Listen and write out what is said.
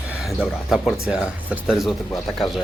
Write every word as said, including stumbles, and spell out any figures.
Dobra, ta porcja za cztery złote była taka, że